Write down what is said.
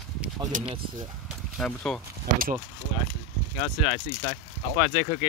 好久没有吃了，还不错，还不错。来，你要吃来自己摘，啊，不然这颗给。